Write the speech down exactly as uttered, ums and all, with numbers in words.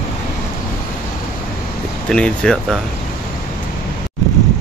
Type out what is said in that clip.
इतनी ज़्यादा।